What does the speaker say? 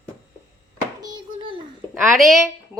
এগুলো না। আরে।